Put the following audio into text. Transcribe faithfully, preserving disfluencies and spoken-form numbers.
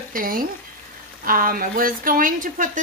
Thing. Um, I was going to put this.